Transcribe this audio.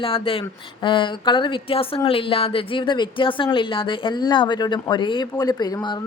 Colour വ്യത്യാസങ്ങളില്ലാതെ, ജീവിത വ്യത്യാസങ്ങളില്ലാതെ എല്ലാവരോടും ഒരേപോലെ പെരുമാറുന്ന.